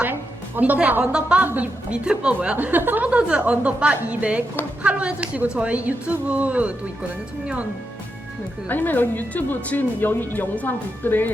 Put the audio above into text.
밑에 underbar 밑에 바 뭐야? 서포터즈 underbar 200 꼭 follow 해주시고 저희 유튜브도 있거든요. 청년 그 아니면 여기 유튜브 지금 여기 이 영상 댓글에.